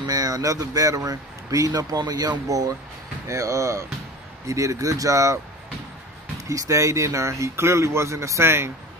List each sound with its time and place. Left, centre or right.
0.0 s speech: right
3.3 s speech: right
6.5 s speech: right